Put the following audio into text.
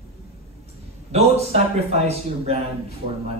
Don't sacrifice your brand for money.